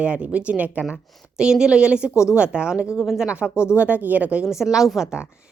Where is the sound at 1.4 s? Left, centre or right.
Centre.